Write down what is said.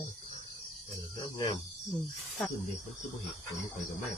เอองามงาม ขึ้นเด็กมันคือบ่เห็นคนไปกับแม่